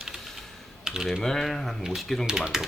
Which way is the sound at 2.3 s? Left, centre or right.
Centre.